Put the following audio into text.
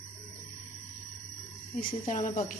इसी तरह मैं बाकी।